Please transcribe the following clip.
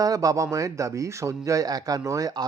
তার বাবা মায়ের দাবি, সঞ্জয় একা নয়,